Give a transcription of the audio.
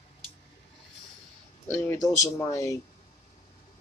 Anyway, those are my